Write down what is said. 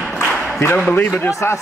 If you don't believe it, just ask.